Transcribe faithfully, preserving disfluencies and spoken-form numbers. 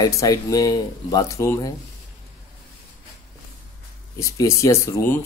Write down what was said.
Right side में bathroom है, spacious room.